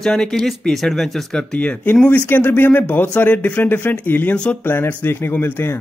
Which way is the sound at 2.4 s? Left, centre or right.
Left.